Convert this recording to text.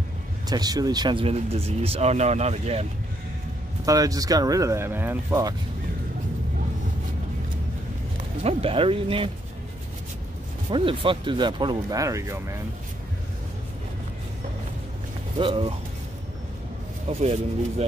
Textually transmitted disease. Oh no, not again. I thought I just gotten rid of that, man. Fuck. Is my battery in here? Where the fuck did that portable battery go, man? Uh-oh. Hopefully I didn't lose that.